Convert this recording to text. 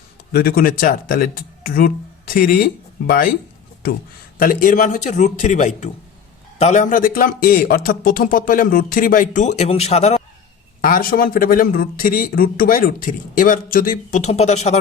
দুই দুগুণে চার, তাহলে √3/2। তাহলে এর মান হচ্ছে √3/2। তাহলে আমরা দেখলাম এ অর্থাৎ প্রথম পদ পাইলাম √3/2 এবং সাধারণ আর সমান ফেটে পাইলাম √3 √2/√3। এবার যদি প্রথম পদ আর সাধারণ।